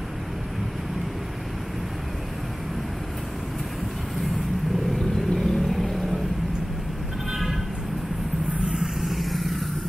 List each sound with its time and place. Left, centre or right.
4.9 s vehicle: centre
8.6 s vehicle: centre
9.1 s vehicle: centre